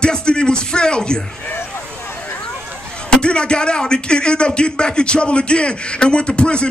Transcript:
Destiny was failure. But then I got out and ended up getting back in trouble again and went to prison.